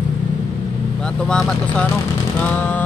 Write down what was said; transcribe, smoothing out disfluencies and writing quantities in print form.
Baka tumama to sa ano, sa